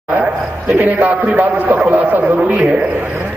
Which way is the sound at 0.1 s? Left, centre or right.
Right.